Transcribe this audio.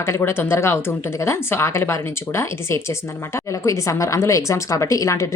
ఆకలి కూడా తొందరగా అవుతూ ఉంటుంది కదా, సో ఆకలి బారి నుంచి కూడా ఇది సేవ్ చేస్తుంది అనమాట. పిల్లలకు ఇది సమ్మర్, అందులో ఎగ్జామ్స్ కాబట్టి ఇలాంటి.